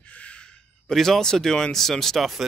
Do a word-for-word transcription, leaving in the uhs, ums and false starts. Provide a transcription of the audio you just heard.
But he's also doing some stuff that